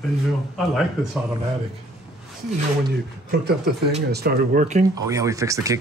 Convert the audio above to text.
And you know, I like this automatic. You know, when you hooked up the thing and it started working. Oh yeah, we fixed the kick.